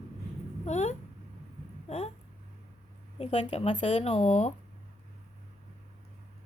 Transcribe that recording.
ฮะ ฮะ มีคนจะมาซื้อหนู